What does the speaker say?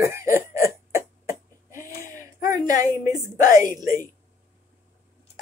Her name is Bailey.